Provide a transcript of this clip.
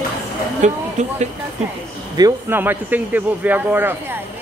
Tu viu? Não, mas tu tem que devolver agora.